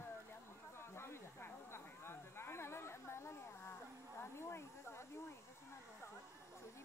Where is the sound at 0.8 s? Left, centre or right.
Left.